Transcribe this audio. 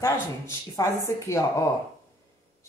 Tá, gente? E faz isso aqui, ó, ó.